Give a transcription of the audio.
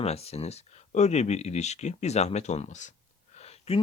Öyle bir ilişki bir zahmet olmasın.